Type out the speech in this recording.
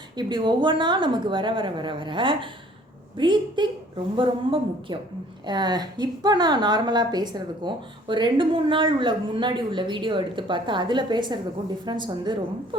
இப்படி ஒவ்வொன்றா நமக்கு வர வர வர வர ப்ரீத்திங் ரொம்ப ரொம்ப முக்கியம். இப்போ நான் நார்மலாக பேசுகிறதுக்கும் ஒரு 2-3 நாள் உள்ள முன்னாடி உள்ள வீடியோ எடுத்து பார்த்தா அதில் பேசுகிறதுக்கும் டிஃப்ரென்ஸ் வந்து ரொம்ப.